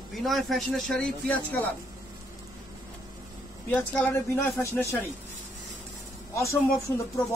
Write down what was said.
বিনয় ফ্যাশনের শাড়ি, পেঁয়াজ কালার, পেঁয়াজ কালারের বিনয় ফ্যাশনের শাড়ি, অসম্ভব সুন্দর, পুরো।